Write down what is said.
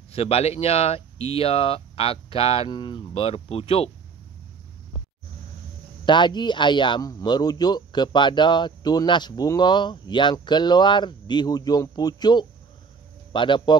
Sebaliknya, ia akan berpucuk. Taji ayam merujuk kepada tunas bunga yang keluar di hujung pucuk pada pokok.